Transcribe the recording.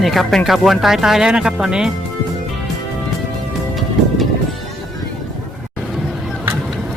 นี่ครับเป็นขบวนท้ายๆแล้วนะครับตอนนี้